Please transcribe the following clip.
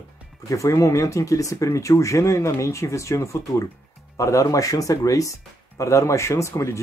Porque foi um momento em que ele se permitiu genuinamente investir no futuro, para dar uma chance a Grace, para dar uma chance, como ele